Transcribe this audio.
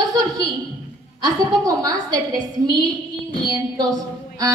Yo surgí hace poco más de 3500 años.